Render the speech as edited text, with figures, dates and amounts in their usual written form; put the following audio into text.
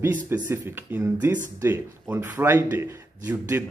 Be specific. In this day, on Friday, you did.